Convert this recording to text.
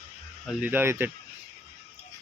ಅಲ್ಲಿ ಇದಾಗೈತೆ.